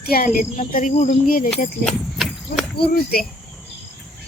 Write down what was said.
ते आलेत ना तरी उडून गेले त्यातले भरपूर होते.